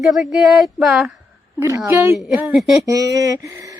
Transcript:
Gargayat ba? Gargayat.